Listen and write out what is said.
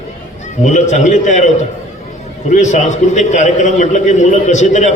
मुलं चांगली तयार होतात. पूर्वी सांस्कृतिक कार्यक्रम म्हटलं की मुलं कसे तरी.